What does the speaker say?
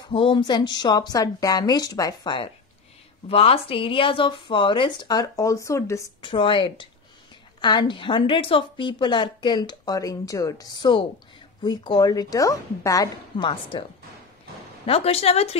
Homes and shops are damaged by fire. Vast areas of forest are also destroyed and hundreds of people are killed or injured. So we called it a bad master. Now question number 3.